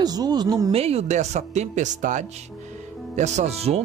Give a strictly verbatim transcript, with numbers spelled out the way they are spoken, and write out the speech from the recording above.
Jesus, no meio dessa tempestade, dessas ondas,